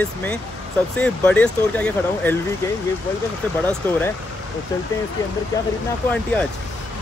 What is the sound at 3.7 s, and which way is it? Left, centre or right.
Speech, centre.